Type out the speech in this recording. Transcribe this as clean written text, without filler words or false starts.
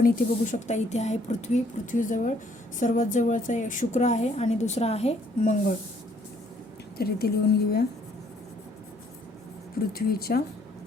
इथे बघू शकता, इथे आहे पृथ्वी. पृथ्वीजवळ सर्वात जवळचा शुक्र आहे आणि दुसरा आहे मंगळ. तर इथे लिहून घेऊया, पृथ्वीच्या.